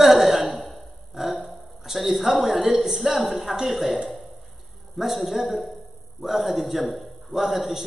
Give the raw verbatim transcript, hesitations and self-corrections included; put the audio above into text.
يعني، ها؟ عشان يفهموا يعني إيه الإسلام في الحقيقة يعني. مشى جابر وأخذ الجمل وأخذ.